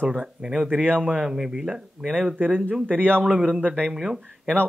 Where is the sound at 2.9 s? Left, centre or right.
Right.